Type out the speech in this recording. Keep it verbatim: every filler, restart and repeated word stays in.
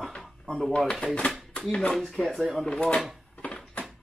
Underwater case. Even though these cats ain't underwater.